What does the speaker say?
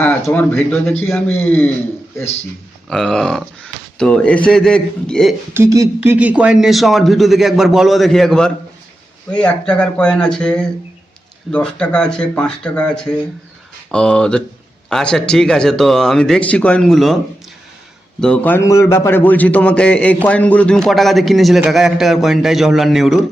হ্যাঁ, তোমার ভিডিও দেখি আমি এসছি। তো এসে যে কি কি কি কি কয়েন নিয়ে এসো আমার ভিডিও দেখে একবার বলো দেখি একবার। ওই 1 টাকার কয়েন আছে, 10 টাকা আছে, 5 টাকা আছে। ও তো আচ্ছা ঠিক আছে, তো আমি দেখছি কয়েনগুলো। তো কয়েনগুলোর ব্যাপারে বলছি তোমাকে, এই কয়েনগুলো তুমি ক টাকাতে কিনেছিলে কাকা? 1 টাকার কয়েনটাই জওহরলাল নেহরুর।